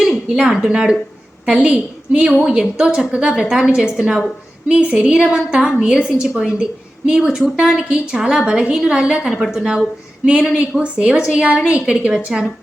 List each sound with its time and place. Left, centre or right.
0.0 s a woman's voice: centre